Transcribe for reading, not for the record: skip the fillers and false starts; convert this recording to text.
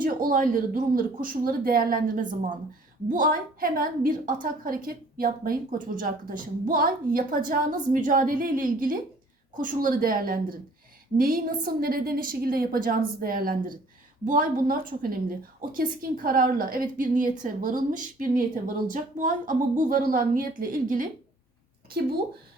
Olayları, durumları, koşulları değerlendirme zamanı. Bu ay hemen bir atak hareket yapmayın Koç burcu arkadaşım. Bu ay yapacağınız mücadeleyle ilgili koşulları değerlendirin. Neyi nasıl, nerede, ne şekilde yapacağınızı değerlendirin. Bu ay bunlar çok önemli. O keskin kararla evet bir niyete varılmış, bir niyete varılacak bu ay ama bu varılan niyetle ilgili ki bu